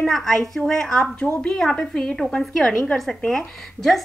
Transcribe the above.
ना ICO है, आप जो भी यहाँ पे फ्री टोकन्स की अर्निंग कर सकते हैं। जस्ट।